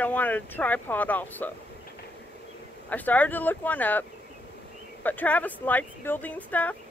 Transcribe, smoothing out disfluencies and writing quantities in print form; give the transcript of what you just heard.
I wanted a tripod also. I started to look one up, but Travis likes building stuff.